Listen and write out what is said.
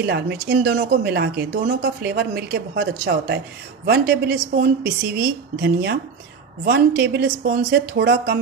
लाल मिर्च, इन दोनों को मिला के दोनों का फ्लेवर मिल के बहुत अच्छा होता है। 1 टेबल स्पून पिसी हुई धनिया, 1 टेबल स्पून से थोड़ा कम।